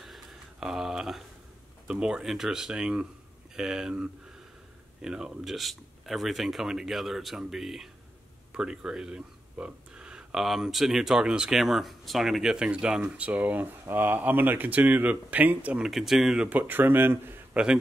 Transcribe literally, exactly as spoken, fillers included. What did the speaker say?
Uh, the more interesting and, you know, just everything coming together, it's gonna be pretty crazy. But um, sitting here talking to this camera, it's not gonna get things done. So, uh, I'm gonna continue to paint. I'm gonna continue to put trim in, but I think